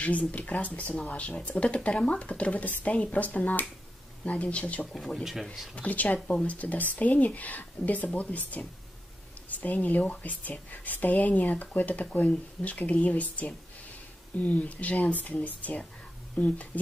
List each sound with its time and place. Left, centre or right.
0.0 s speech: left
4.9 s speech: centre
5.8 s speech: left